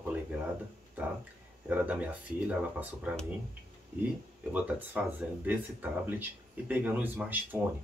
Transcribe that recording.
Polegada, tá? Era da minha filha, ela passou pra mim. E eu vou estar desfazendo desse tablet e pegando o smartphone.